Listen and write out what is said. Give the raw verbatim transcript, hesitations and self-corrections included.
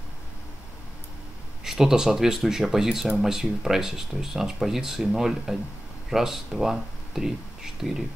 что-то соответствующее позициям в массиве prices. То есть у нас позиции ноль, один, раз, два, три, четыре,